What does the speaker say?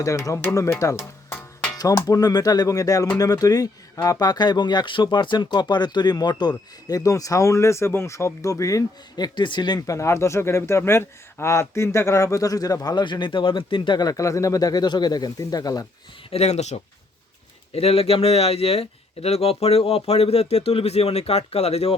দেখেন সম্পূর্ণ মেটাল, সম্পূর্ণ মেটাল এবং এটা অ্যালুমিনিয়ামের তৈরি পাখা এবং 100% কপারের তৈরি মোটর, একদম সাউন্ডলেস এবং শব্দবিহীন একটি সিলিং ফ্যান। আর দর্শক, এর ভিতরে আপনার তিনটা কালার হবে দর্শক, যেটা ভালো হয় সে নিতে পারবেন। তিনটা কালার, কালার তিনটা আমি দেখাই দর্শক, এই দেখেন তিনটা কালার। এই দেখেন দর্শক, এটা লাগে আমরা এই যে এটা লাগে অফারের ভিতরে তেঁতুল বিচি মানে কাঠ কালার, এই যে।